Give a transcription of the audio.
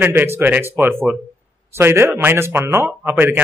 Into x square, x power 4. So இது minus பண்ணோம். அப்போ இது.